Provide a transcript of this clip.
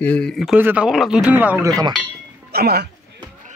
Iko se ta bang la tu tin ba ro tama. Ama.